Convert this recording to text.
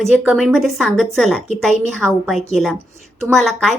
म्हणजे कमेंटमध्ये सांगत चला की ताई, मी हा उपाय केला, तुम्हाला काय.